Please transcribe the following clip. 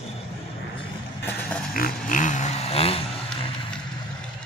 (no speech)